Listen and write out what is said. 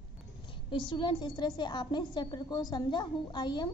तो स्टूडेंट्स, इस तरह से आपने इस चैप्टर को समझा, who I am.